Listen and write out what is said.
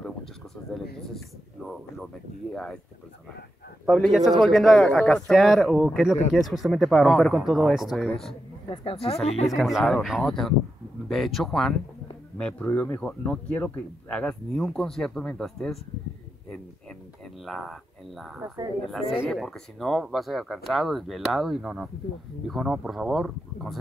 Muchas cosas de él, entonces lo metí a este personaje. Pablo, ¿ya estás volviendo a castear o qué es lo que quieres justamente para romper con todo esto? ¿Cómo crees? Si salí bien volado, no. De hecho, Juan me prohibió, me dijo, no quiero que hagas ni un concierto mientras estés en la serie, porque si no vas a llegar cansado, desvelado y no. Dijo, no, por favor,